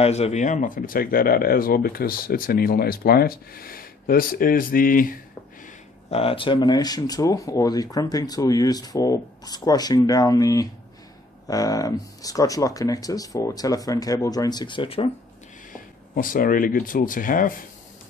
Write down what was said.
Over here, I'm not going to take that out as well because it's a needle nose pliers. This is the termination tool, or the crimping tool used for squashing down the Scotchlok connectors for telephone cable joints, etc. Also a really good tool to have.